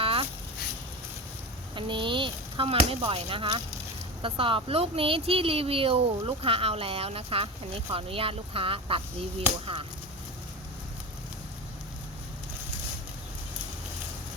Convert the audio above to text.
อันนี้เข้ามาไม่บ่อยนะคะ กระสอบลูกนี้ที่รีวิวลูกค้าเอาแล้วนะคะ อันนี้ขออนุญาตลูกค้าตัดรีวิวค่ะ